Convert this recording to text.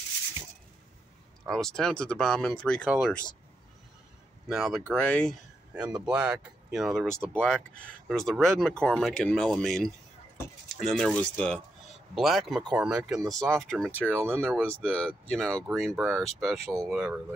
I was tempted to buy them in three colors. Now the gray and the black, you know, there was the black, there was the red McCormick and melamine, and then there was the black McCormick and the softer material, and then there was the, you know, Greenbrier special, whatever.